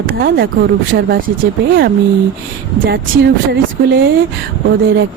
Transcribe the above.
দেখো রূপসার বাসে চেপে আমি যাচ্ছি রূপসার স্কুলে। ওদের।